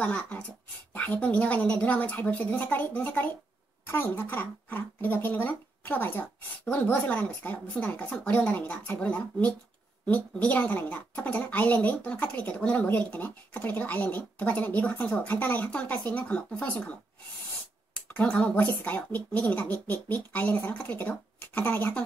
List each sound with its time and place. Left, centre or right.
0.0 s a woman's voice: centre
18.1 s speech: centre